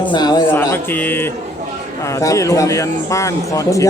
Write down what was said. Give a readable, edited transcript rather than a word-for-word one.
สามัคคี ที่โรงเรียนบ้านคอนฉิม